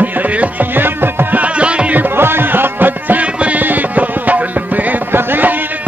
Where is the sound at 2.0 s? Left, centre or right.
Right.